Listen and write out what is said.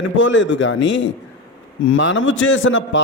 చనిపోలేదు, కానీ మనము చేసిన